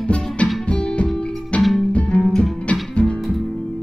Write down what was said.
(no speech)